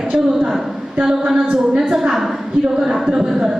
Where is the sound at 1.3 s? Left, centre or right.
Centre.